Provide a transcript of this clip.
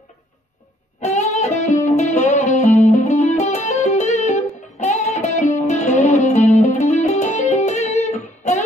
(no speech)